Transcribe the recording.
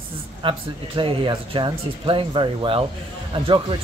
It's absolutely clear he has a chance. He's playing very well, and Djokovic